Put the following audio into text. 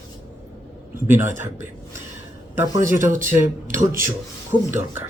বিনয় থাকবে। তারপরে যেটা হচ্ছে ধৈর্য খুব দরকার।